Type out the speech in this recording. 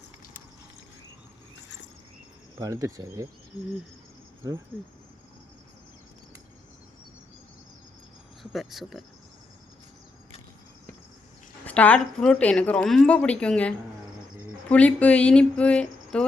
பழுத்துருச்சு அது. ம். Super super. Star fruit எனக்கு ரொம்ப பிடிக்குங்க. புளிப்பு, இனிப்பு.